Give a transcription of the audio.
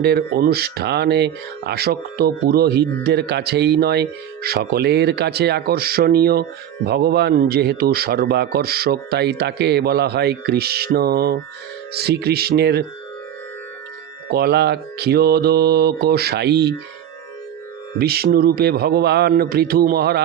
অনুষ্ঠানে আসক্ত পুরোহিতদের কাছেই নয়, সকলের কাছে আকর্ষণীয়। ভগবান যেহেতু সর্বাকর্ষক, তাই তাকে বলা হয় কৃষ্ণ। শ্রীকৃষ্ণের কলা ক্ষীরোদকশায়ী বিষ্ণুরূপে ভগবান পৃথু মহারাজ।